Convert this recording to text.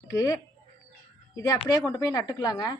இதை அப்படியே கொண்டு போய் நட்டுக்கலாங்க.